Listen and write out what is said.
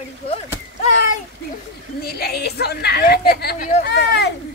Ay. Ni le hizo nada. Ay.